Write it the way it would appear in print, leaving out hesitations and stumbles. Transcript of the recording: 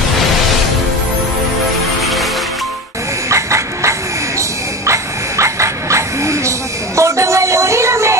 കൊടുങ്ങല്ലൂരിലമ്മേ.